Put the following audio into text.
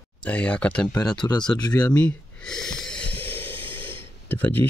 A jaka temperatura za drzwiami?